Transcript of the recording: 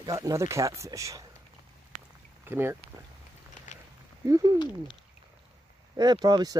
Got another catfish. Come here. Yoo-hoo. Yeah, probably